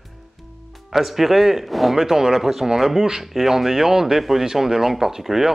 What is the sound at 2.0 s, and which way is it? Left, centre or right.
Speech, centre.